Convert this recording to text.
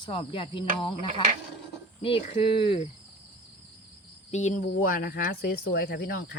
ชอบญาติพี่น้องนะคะ นี่คือ ตีนวัวนะคะ สวยๆค่ะพี่น้องค่ะ